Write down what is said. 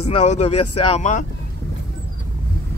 Na rodovia Ceamar.